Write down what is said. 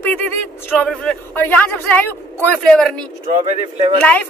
पीती थी strawberry flavour, और यहाँ जब से आई हूँ कोई फ्लेवर नहीं। Strawberry flavour. Life.